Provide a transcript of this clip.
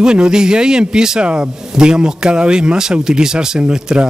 Bueno, desde ahí empieza, digamos, cada vez más a utilizarse en nuestra